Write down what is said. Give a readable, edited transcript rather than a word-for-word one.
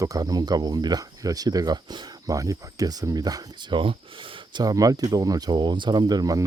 또 가는가 봅니다. 시대가 많이 바뀌었습니다. 그죠? 자, 말띠도 오늘 좋은 사람들 만나.